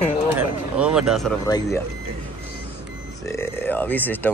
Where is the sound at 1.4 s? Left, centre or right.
Centre.